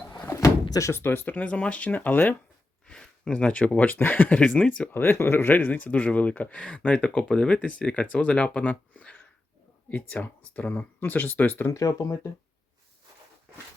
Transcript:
Це ще з тої сторони замащене, але не знаю, чи ви побачите різницю, але вже різниця дуже велика. Навіть тако подивитись, яка цього заляпана. І ця сторона. Ну, це ще з тої сторони треба помити.